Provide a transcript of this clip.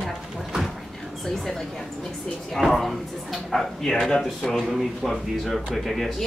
Have working on right now? So you said like you have mixtapes, you have performances coming up. Yeah, I got the shows. Let me plug these real quick, I guess.